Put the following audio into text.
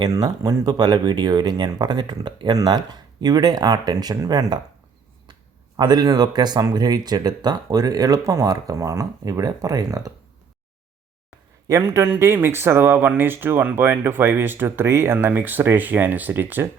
എന്ന് മുൻപ് പല വീഡിയോയിലും ഞാൻ പറഞ്ഞിട്ടുണ്ട്. എന്നാൽ ഇവിടെ ആ ടെൻഷൻ വേണ്ട. അതിൽ നിന്നൊക്കെ സംഗ്രഹിച്ചെടുത്ത ഒരു എളുപ്പമാർഗമാണ് ഇവിടെ പറയുന്നത്. M20 mix അഥവാ 1:1.5:3 എന്ന മിക്സ് റേഷ്യോ അനുസരിച്ച്.